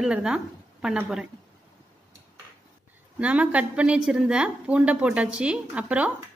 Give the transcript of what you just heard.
தான் பண்ண போகிறேன். நாம் கட் பண்ணி வச்சுருந்த பூண்டை போட்டாச்சு. அப்புறம்